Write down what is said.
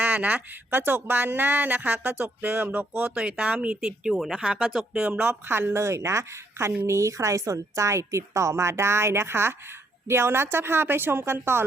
นะ กระจกบานหน้านะคะ กระจกเดิมโลโก้โตโยต้ามีติดอยู่นะคะ กระจกเดิมรอบคันเลยนะ คันนี้ใครสนใจติดต่อมาได้นะคะ เดี๋ยวนัดจะพาไปชมกันต่อ